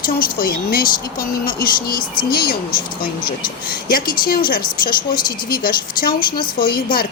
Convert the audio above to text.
Wciąż twoje myśli, pomimo iż nie istnieją już w twoim życiu? Jaki ciężar z przeszłości dźwigasz wciąż na swoich barkach?